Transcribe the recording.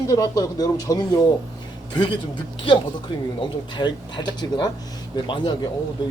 대로 할 거예요. 근데 여러분 저는요 되게 좀 느끼한 버터크림이거든요. 엄청 달짝지근한. 네, 만약에 내.